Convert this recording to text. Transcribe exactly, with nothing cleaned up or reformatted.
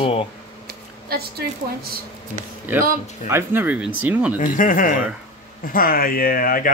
Cool. That's three points. Yep. Um, I've never even seen one of these before. Yeah, I got.